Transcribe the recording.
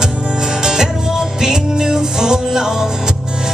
That won't be new for long.